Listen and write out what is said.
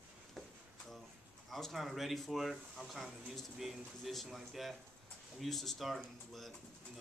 So I was kind of ready for it. I'm kind of used to being in a position like that. I'm used to starting, but